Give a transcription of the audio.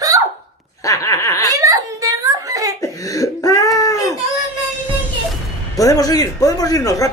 ¡Iván, déjame! ¡Ah! Podemos irnos.